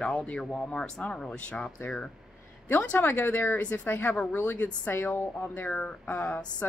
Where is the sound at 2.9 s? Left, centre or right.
Left.